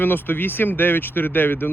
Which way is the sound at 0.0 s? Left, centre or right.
Left.